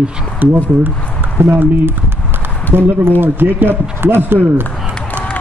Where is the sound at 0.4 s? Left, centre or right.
Right.